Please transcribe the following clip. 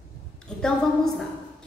Então vamos lá.